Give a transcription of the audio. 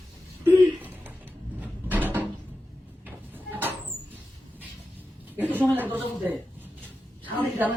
এত সময় লাগে দরজা খুলতে? সারাদিন।